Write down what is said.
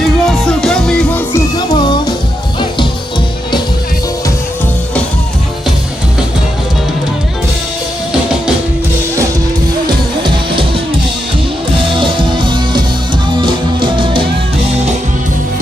มีความสุขครับ มีความสุขครับผม